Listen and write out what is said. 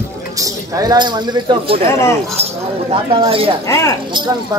கைலாயம் வந்துவிட்டோம். தாத்தாவாகிய முக்கன்.